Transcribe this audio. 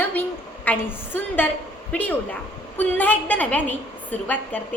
नवीन आणि सुंदर व्हिडिओला पुन्हा एकदा नव्याने सुरुवात करते.